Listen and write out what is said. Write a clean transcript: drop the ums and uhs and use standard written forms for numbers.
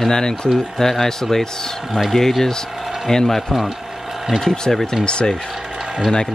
And that isolates my gauges and my pump and keeps everything safe. And then I can